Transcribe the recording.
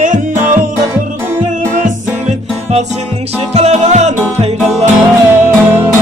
Ауылда тұрғым келіп өзіңмен, ал сеніңше қалағаның қай қала?